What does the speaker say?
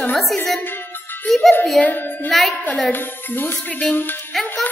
Summer season, people wear light colored, loose fitting and